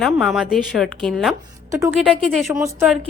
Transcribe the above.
মামাদের শার্ট কিনলাম। তো টুকিটাকি যে সমস্ত আর কি।